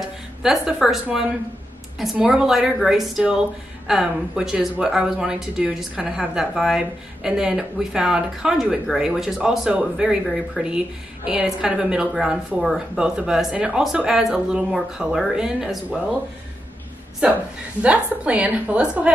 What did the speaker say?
That's the first one. It's more of a lighter gray still, which is what I was wanting to do, just kind of have that vibe. And then we found Conduit Gray, which is also very, very pretty, and it's kind of a middle ground for both of us. And it also adds a little more color in as well. So that's the plan, but let's go ahead.